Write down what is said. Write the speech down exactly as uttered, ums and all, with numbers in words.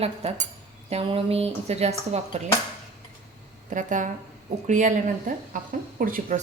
लागतात, त्यामुळं मी इथं जास्त वापरले. तर आता उकळी आल्यानंतर आपण पुढची प्रोसेस.